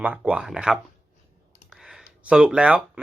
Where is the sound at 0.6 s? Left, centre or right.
Right.